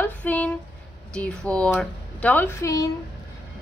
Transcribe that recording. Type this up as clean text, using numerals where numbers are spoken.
Dolphin. D for dolphin.